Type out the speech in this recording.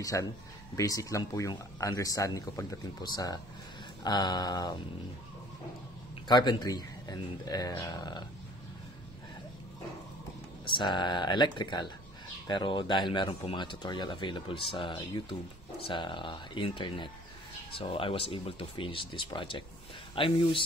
Basic lang po yung understanding ko pagdating po sa carpentry and sa electrical. Pero dahil meron po mga tutorial available sa YouTube, sa internet, so I was able to finish this project. I'm using